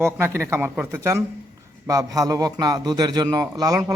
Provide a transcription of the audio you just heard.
বকনা কিনে খামার করতে চান বা ভালো বকনা দুধের জন্য লালন পালন।